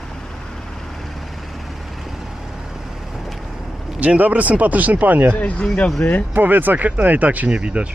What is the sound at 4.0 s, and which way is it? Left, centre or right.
Speech, right.